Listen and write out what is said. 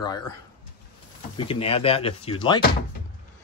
Dryer. We can add that if you'd like.